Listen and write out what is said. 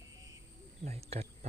ไล่กัดป